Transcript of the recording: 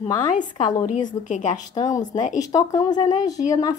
Mais calorias do que gastamos, né? Estocamos energia na